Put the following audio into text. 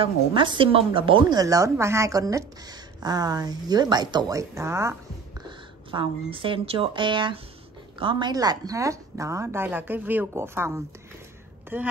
Ngủ maximum là 4 người lớn và hai con nít dưới 7 tuổi. Đó. Phòng Central Air có máy lạnh hết. Đó, đây là cái view của phòng thứ hai.